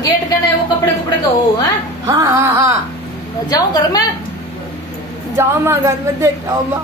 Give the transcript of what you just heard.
Gate कने वो कपड़े कुपड़े धो, हैं? हाँ, हाँ, हाँ। जाऊं घर में? जाओ माँ, घर में देख आओ माँ।